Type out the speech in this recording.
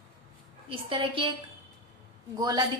इस तरह की एक गोला।